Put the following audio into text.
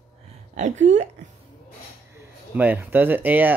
Bueno, entonces ella.